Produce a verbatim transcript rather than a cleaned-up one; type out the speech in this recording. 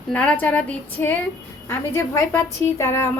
নাড়াচাড়া দিচ্ছে। আমি যে ভয় পাচ্ছি তারা।